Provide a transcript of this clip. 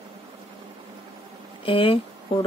E.